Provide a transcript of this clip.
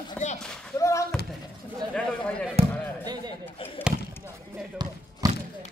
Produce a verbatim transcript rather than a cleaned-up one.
चलो आराम से।